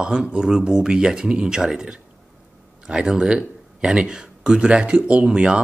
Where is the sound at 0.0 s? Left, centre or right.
Centre.